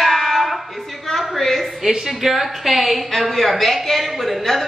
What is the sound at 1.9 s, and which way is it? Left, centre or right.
Speech, centre.